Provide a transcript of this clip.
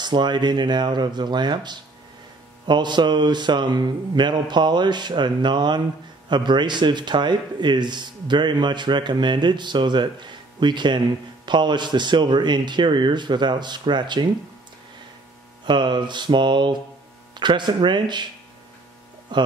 Slide in and out of the lamps. Also, some metal polish, a non-abrasive type, is very much recommended so that we can polish the silver interiors without scratching. A small crescent wrench, a